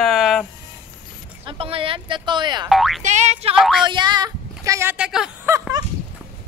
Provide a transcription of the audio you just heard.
Ang pangalan, Te Koya. Te, tsaka Koya. Kaya Te Koya.